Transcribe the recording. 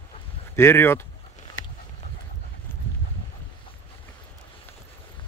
Вперед!